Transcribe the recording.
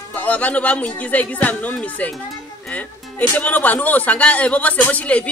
Bano bamwigiza igiza no misenge. Ete bono bwanu osanga ebo bose boshile.